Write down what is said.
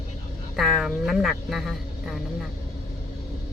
ตามน้ำหนักนะคะ ตามน้ำหนัก